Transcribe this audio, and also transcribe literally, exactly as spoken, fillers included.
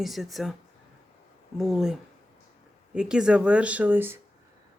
Місяця були, які завершились.